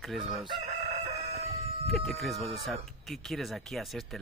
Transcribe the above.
Crees vos? ¿Qué te crees vos? O sea, ¿qué quieres aquí hacerte?